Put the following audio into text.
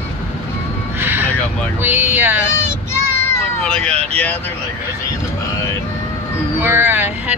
I got Michael. Look what I got. Yeah, they're Legos and they're mine. We're heading.